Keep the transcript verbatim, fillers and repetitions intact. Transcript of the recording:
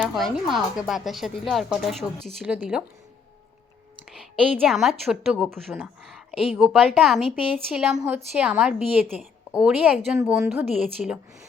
হয়নি, মা ওকে বাতাসা দিল আর কটা সবজি ছিল দিল। এই যে আমার ছোট্ট গোপুসোনা, এই গোপালটা আমি পেয়েছিলাম হচ্ছে আমার বিয়েতে, ওরই একজন বন্ধু দিয়েছিল।